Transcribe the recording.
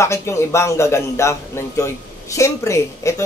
Bakit yung iba ang gaganda ng Choi? Siyempre, ito.